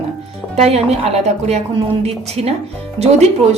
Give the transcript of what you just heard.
তাই আমি আলাদা করে এখন নুন দিচ্ছি না। যদি প্রয়োজন।